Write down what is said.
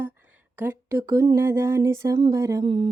కట్టుకున్న దాని సంబరం.